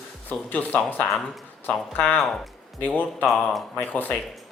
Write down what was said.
0.2329 นิ้วต่อ microsec.